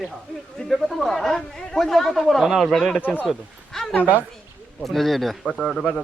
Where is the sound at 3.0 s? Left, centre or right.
Left.